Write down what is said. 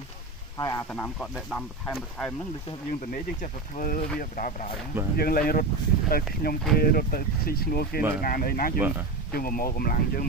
ហើយអាតំណាំគាត់ដែលដាំបន្ថែមបន្ថែមហ្នឹងដូចយើងតនេះយើងចេះតែធ្វើវាបដាបដាយើងលែងរត់ទៅខ្ញុំគេរត់ទៅស៊ីឈ្នួលគេនៅណានៅណាយើងប្រមូលកម្លាំងយើង។